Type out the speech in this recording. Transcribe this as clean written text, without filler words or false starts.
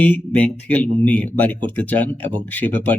Bank থেকে loan নিয়ে বাড়ি করতে চান এবং সে ব্যাপারে।